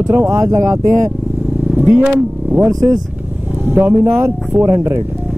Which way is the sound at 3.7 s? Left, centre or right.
Right.